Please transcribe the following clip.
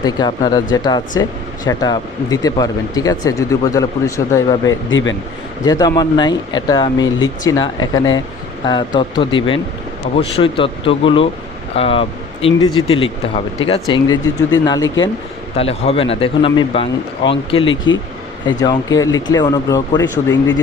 থেকে আপনারা যেটা আছে সেটা দিতে পারবেন, ঠিক আছে। যদি উপজেলা পরিষদ এভাবে দিবেন, যেহেতু আমার নাই এটা আমি লিখছি না, এখানে তথ্য দিবেন। অবশ্যই তথ্যগুলো ইংরেজিতে লিখতে হবে, ঠিক আছে। ইংরেজি যদি না লিখেন তাহলে হবে না। দেখুন আমি অঙ্কে লিখি, এই যে অঙ্কে লিখলে অনুগ্রহ করে শুধু ইংরেজি।